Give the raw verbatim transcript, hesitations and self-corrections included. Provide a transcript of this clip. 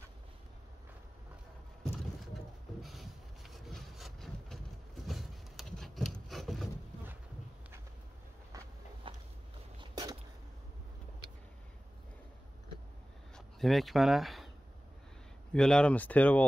Demak, mana uyalarimiz terib.